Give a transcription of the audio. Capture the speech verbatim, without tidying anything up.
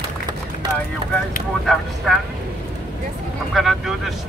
Uh, you guys won't understand me. I'm gonna do this.